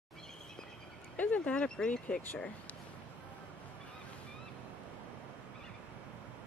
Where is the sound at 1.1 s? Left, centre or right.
Left.